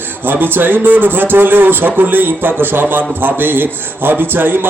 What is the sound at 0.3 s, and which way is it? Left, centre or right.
A man's voice, right.